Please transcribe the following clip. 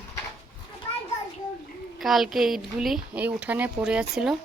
কালকে ইটগুলি এই উঠানে পড়ে আছিল।